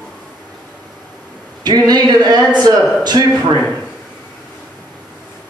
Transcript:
Do you need an answer to prayer?